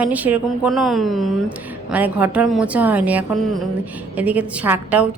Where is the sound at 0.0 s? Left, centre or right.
Centre.